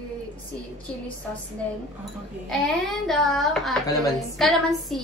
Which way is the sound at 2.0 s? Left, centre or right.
Centre.